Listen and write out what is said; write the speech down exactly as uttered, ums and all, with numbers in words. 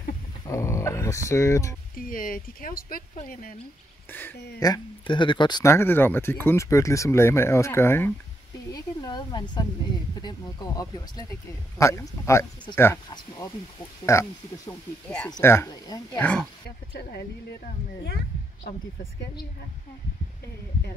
Åh, hvor sødt. De, øh, de kan jo spytte på hinanden. Ja, det havde vi godt snakket lidt om, at de ja. kunne spytte, ligesom lamaer også ja. gør, ikke? Det er ikke noget, man sådan øh, på den måde går og oplever, slet ikke øh, for Nej, mennesker. nej, ja. Så skal man presse dem op i en krog. Det er Ja. sådan en situation, de ikke kan Ja. Ja. se sig ud af. Ikke? Ja. Jeg fortæller jer lige lidt om, øh, Ja. om de forskellige her. Øh,